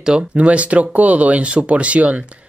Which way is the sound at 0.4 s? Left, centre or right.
Right.